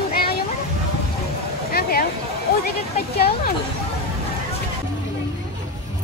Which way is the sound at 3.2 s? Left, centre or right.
Left.